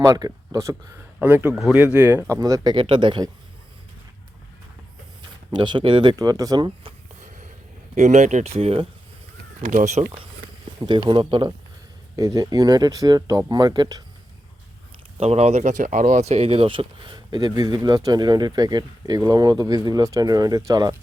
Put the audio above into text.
Market. দর্শক, আমি একটু ঘুরিয়ে দিয়ে আপনাদের প্যাকেটটা দেখাই। দর্শক, এই যে দেখতে পাচ্ছেন ইউনাইটেড সিডের। দর্শক দেখুন আপনারা, এই যে ইউনাইটেড সিডের টপ মার্কেট। তারপর আমাদের কাছে আরও আছে, এই যে দর্শক, এই যে বিজলি প্লাস 2020-র প্যাকেট, এগুলো মূলত বিজলি প্লাস 2020-র চারা।